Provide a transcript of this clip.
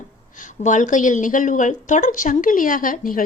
வாழ்க்கையில் நிகழ்வுகள் தொடர் சங்கிலியாக நிகழ்ந்து.